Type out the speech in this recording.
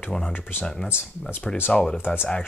To 100%, and that's pretty solid if that's actually